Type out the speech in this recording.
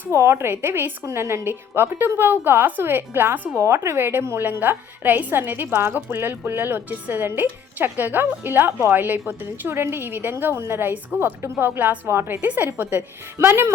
Water అయితే వేసుకున్నానండి. 1.25 glass water వేయడం మూలంగా రైస్ అనేది బాగా పుల్లలు పుల్లలు వచ్చేస్తుందండి. చక్కగా ఇలా బాయిల్ అయిపోతుంది. చూడండి, ఈ విధంగా ఉన్న రైస్కు 1.25 గ్లాస్ వాటర్ అయితే సరిపోతుంది. మనం